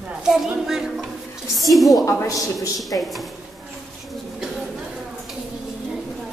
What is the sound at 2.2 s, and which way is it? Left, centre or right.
Speech, left.